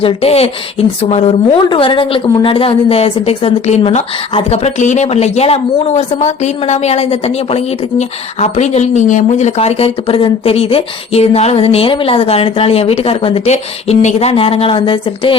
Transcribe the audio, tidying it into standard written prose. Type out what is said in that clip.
சொல்லிட்டு இந்த சுமார் ஒரு 3 வருடங்களுக்கு முன்னாடி தான் வந்து இந்த சின்டெக்ஸ் வந்து க்ளீன் பண்ணோம். அதுக்கப்புறம் க்ளீனே பண்ணல. ஏழா 3 வருஷமா க்ளீன் பண்ணாம ஏழா இந்த தண்ணியை புழங்கிட்டு இருக்கீங்க அப்படின்னு சொல்லி நீங்க மூஞ்சில காரி காரி துப்புறது வந்து தெரியுது. இருந்தாலும் வந்து நேரம் இல்லாத காரணத்தினால என் வீட்டுக்காருக்கு வந்துட்டு இன்னைக்கு தான் நேரங்காலம் வந்து சொல்லிட்டு.